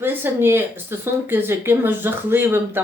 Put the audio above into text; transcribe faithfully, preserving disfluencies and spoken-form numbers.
Описані стосунки з якимось жахливим там.